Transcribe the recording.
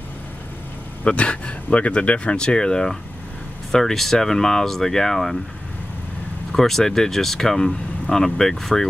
But look at the difference here though. 37 miles to the gallon. Of course, they did just come on a big freeway.